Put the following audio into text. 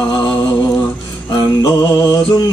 And autumn.